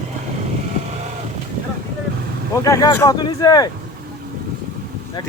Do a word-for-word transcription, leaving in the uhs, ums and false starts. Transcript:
ও কাকা, কত নিছে?